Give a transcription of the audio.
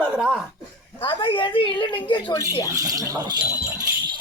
அதான் எது இல்லைன்னு இங்கே சொல்லிட்டியா?